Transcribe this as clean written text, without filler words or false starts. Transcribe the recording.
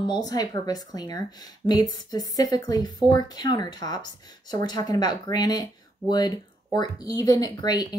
Multi-purpose cleaner made specifically for countertops. So we're talking about granite, wood, or even gray.